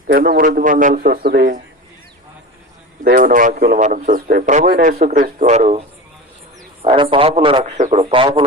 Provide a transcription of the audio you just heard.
ఎందుకు మృతి పొందాల్సి వస్తుంది? దేవుని వాక్యంలో మనం చూస్తే ప్రభు అయిన యేసుక్రీస్తు వారు ఆయన పాపుల రక్షకుడు, పాపుల.